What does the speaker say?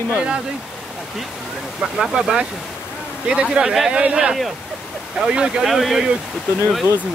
Mano. Aqui? Mais pra baixo. Quem tá tirando? É ele aí, ó. É o Yuki, é o Yuki, é o Yuki. Eu tô nervoso, mano.